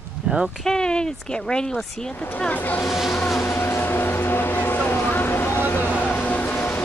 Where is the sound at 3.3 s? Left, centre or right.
Left.